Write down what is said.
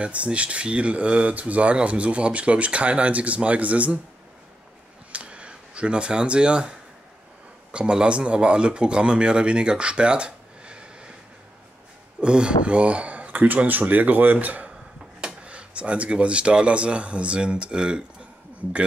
Jetzt nicht viel zu sagen. Auf dem Sofa habe ich, glaube ich, kein einziges Mal gesessen. Schöner Fernseher. Kann man lassen, aber alle Programme mehr oder weniger gesperrt. Ja, Kühlschrank ist schon leer geräumt. Das Einzige, was ich da lasse, sind